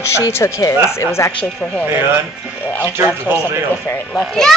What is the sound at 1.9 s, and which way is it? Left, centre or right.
Speech, right.